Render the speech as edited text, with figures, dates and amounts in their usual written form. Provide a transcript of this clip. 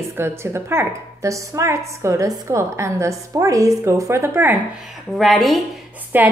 Go to the park, the smarts go to school, and the sporties go for the burn. Ready, steady.